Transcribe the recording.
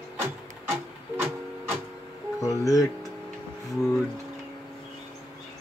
Collect food.